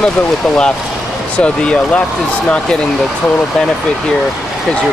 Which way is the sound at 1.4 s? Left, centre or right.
Centre.